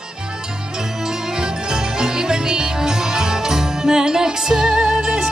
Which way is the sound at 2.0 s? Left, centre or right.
Centre.